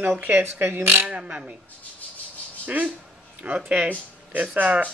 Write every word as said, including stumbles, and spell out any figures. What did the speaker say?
No kiss 'cause you mad at mommy. Hmm? Okay. That's all right.